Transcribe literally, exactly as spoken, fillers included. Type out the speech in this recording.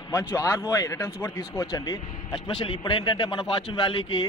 మంచి ROI returns కూడా తీసుకోవచ్చండి. ఎస్పెషల్లీ ఇప్పుడు ఏంటంటే మన ఫార్చ్యూన్ వ్యాలీకి.